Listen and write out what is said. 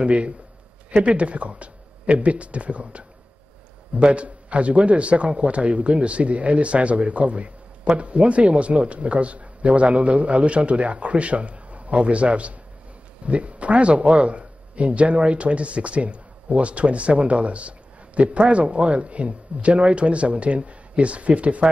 To be a bit difficult, a bit difficult. But as you go into the second quarter, you're going to see the early signs of a recovery. But one thing you must note, because there was an allusion to the accretion of reserves, the price of oil in January 2016 was $27. The price of oil in January 2017 is 55.